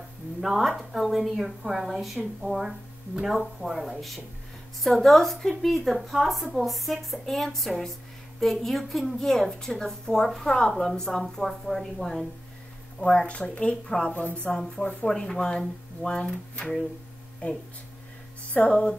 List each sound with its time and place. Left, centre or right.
0.4 s a woman's voice: centre
13.0 s speech: left